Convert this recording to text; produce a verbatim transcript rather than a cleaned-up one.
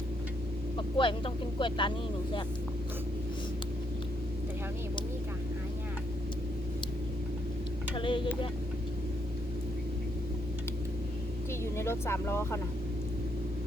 บักกล้วยมันต้องกินกล้วยตานีหนึ่งแซ่บ แต่แถวนี้บ่มีกะหายาก ทะเลเยอะแยะ ที่อยู่ในรถสามล้อเขาน่ะ